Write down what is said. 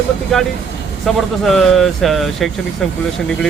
मग ती गाडी समर्थ शैक्षणिक संकुलाशी निगडीत.